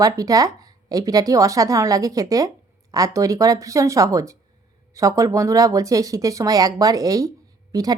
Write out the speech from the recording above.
পিঠা। এই পিঠাটি অসাধারণ লাগে খেতে আর তৈরি করা ভীষণ সহজ। সকল বন্ধুরা বলছে এই শীতের সময় একবার এই পিঠা।